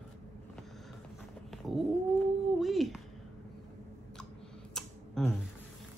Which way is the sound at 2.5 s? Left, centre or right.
Centre.